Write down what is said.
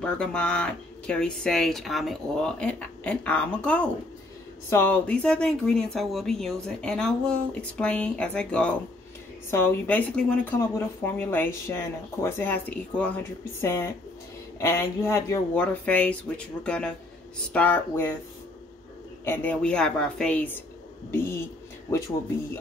Bergamot, Clary Sage, Almond Oil, and Almagold. So these are the ingredients I will be using, and I will explain as I go. So you basically want to come up with a formulation. Of course, it has to equal 100%. And you have your water phase, which we're going to start with. And then we have our phase B, which will be